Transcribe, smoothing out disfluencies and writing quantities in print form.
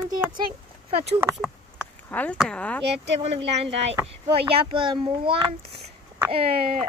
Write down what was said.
De her ting for 1000. Hold da op. Ja, det var, når vi legede en leg, hvor jeg både moren.